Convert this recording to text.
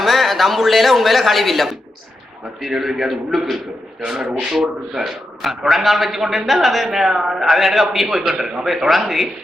தம்புள்ளையில உண்மையில கழிவில்லை. மத்திய எங்கேயாவது உள்ளுக்கு இருக்கு, ஆனால் ரோட்டோடு இருக்காது. தொடங்காமல் வச்சு கொண்டிருந்தால் அது நடுவே அப்படியே போய் கொண்டிருக்கும். அப்போ தொடங்கி.